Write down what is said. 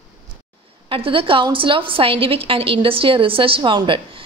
അടുത്തത് Council of Scientific and Industrial Research founded.